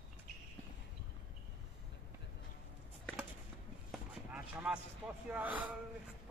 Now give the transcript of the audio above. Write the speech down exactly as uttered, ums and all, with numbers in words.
Mannaggia, ma si sposti la... la, la...